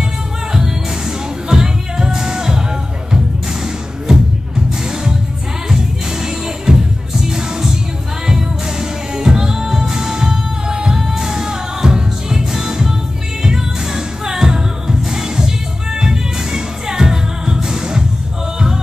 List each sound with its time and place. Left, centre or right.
0.5 s music: right
4.1 s music: centre
6.7 s music: right